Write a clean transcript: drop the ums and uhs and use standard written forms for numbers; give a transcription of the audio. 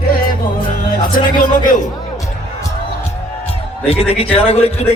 আছে নাকি অন্য কেউ? দেখি দেখি চেহারাগুলো একটু দেখি।